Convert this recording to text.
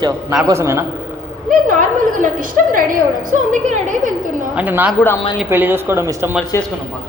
నా కోసమేనా? లేదు, నార్మల్గా నాకు ఇష్టం రెడీ అవ్వడం, సో అందుకే రెడీ అయి వెళ్తున్నా. అంటే నాకు కూడా అమ్మాయిల్ని పెళ్లి చేసుకోవడం ఇష్టం, మరి చేసుకుందాం పద.